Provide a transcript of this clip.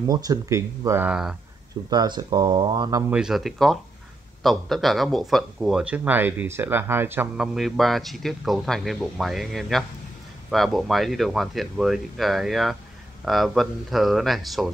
Mốt chân kính và chúng ta sẽ có 50 giờ tích cót. Tổng tất cả các bộ phận của chiếc này thì sẽ là 253 chi tiết cấu thành nên bộ máy anh em nhé. Và bộ máy thì được hoàn thiện với những cái vân thớ này, sổ.